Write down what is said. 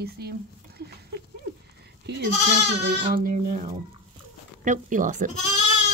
You see him? He is definitely on there now. Nope, he lost it.